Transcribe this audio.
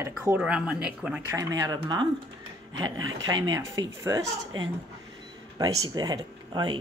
Had a cord around my neck when I came out of mum. I came out feet first, and basically I